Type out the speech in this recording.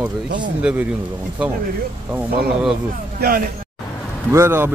Abi ikisini de veriyorsun o zaman. Tamam. Veriyor. Tamam, Allah razı olsun. Yani Ver abi.